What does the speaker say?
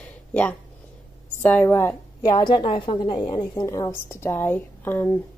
Yeah. So, yeah, I don't know if I'm going to eat anything else today.